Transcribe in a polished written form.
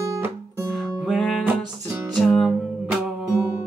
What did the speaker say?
Where does the time go?